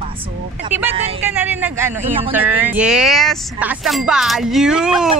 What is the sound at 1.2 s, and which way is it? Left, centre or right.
Speech, centre.